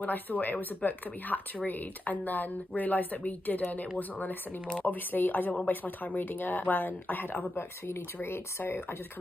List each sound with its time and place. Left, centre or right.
0.0 s speech: left
7.5 s speech: left